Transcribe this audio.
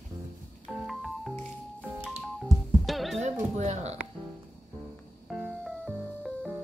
왜, 부부야?